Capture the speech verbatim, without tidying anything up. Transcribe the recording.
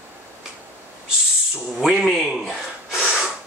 Swimming.